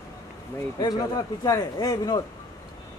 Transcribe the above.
नहीं। ए विनोद, तेरा पीछे आ रे। ए विनोद।